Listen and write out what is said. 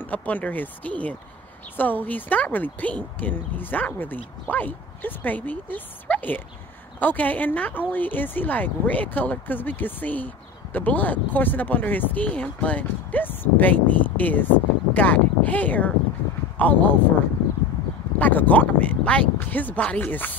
Up under his skin. So he's not really pink and he's not really white. This baby is red. Okay, and not only is he like red colored because we can see the blood coursing up under his skin, but this baby is got hair all over like a garment. Like his body is